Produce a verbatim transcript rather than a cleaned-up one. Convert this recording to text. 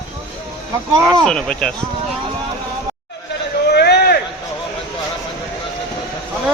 આઠસો ને પચાસ.